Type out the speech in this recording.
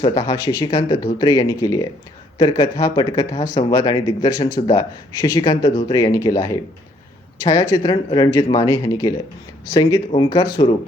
स्वतः शशिकांत धोत्रे यांनी केली आहे. तर कथा, पटकथा, संवाद आणि दिग्दर्शनसुद्धा शशिकांत धोत्रे यांनी केलं आहे. छायाचित्रण रणजित माने यांनी केलं. संगीत ओंकार स्वरूप.